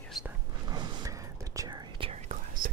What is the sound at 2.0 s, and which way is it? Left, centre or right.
Whispering, right.